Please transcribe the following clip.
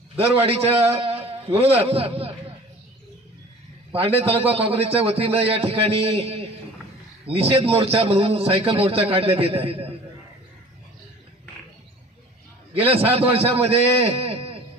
दरवाढीच्या विरोधात पारनेर तालुका काँग्रेसच्या वतीनं या ठिकाणी निषेध मोर्चा म्हणून सायकल मोर्चा काढण्यात येत आहे. गेल्या 7 वर्षामध्ये.